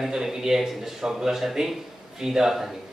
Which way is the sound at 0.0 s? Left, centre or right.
Centre.